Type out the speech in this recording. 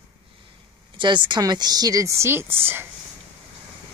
It does come with heated seats.